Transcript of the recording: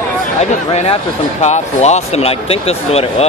I just ran after some cops, lost them, and I think this is what it was.